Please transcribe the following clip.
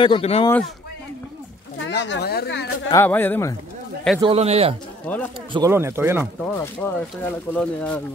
Continuemos. Ah, vaya, démosle. ¿Es su colonia ya? Hola. ¿Su colonia? ¿Todavía no? Toda, estoy a la colonia.